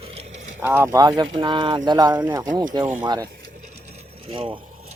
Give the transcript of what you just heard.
આ ભાજપના દલાલોને શું કહેવું મારે? જુઓ.